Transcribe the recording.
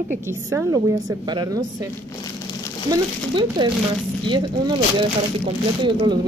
Creo que quizá lo voy a separar, no sé. Bueno, voy a traer más. Y uno lo voy a dejar así completo y otro los voy